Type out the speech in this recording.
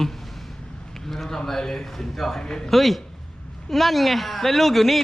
ไม่ต้องทำอะไรเลยสินเจาะให้นิด เฮ้ย นั่นไง แล้วลูกอยู่นี่